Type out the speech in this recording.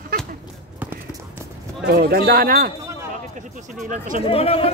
Oh, dandahan na. Bakit kasi ito sinilang pa sa mundo?